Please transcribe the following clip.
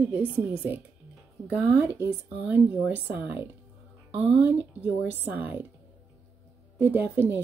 This music. God is on your side. On your side. The definition.